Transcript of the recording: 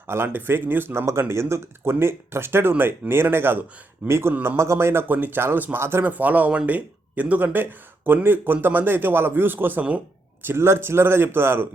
అలాంటి fake news నమ్మకండి. ఎందుకు కొన్ని ట్రస్టెడ్ ఉన్నాయి, నేననే కాదు, మీకు నమ్మకమైన కొన్ని ఛానల్స్ మాత్రమే ఫాలో అవ్వండి. ఎందుకంటే కొంతమంది అయితే వాళ్ళ వ్యూస్ కోసము చిల్లర చిల్లరగా చెప్తున్నారు.